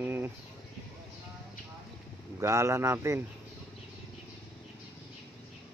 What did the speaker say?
Gala natin.